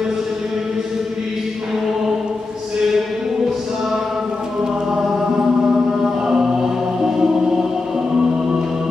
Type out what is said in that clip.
Señor Jesucristo, según San Juan.